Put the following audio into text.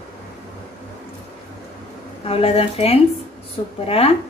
அவ்வளோதான் ஃப்ரெண்ட்ஸ், சூப்பராக.